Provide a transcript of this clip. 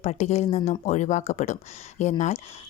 പട്ടികയിൽ നിന്നും ഒഴിവാക്കപ്പെടും. എന്നാൽ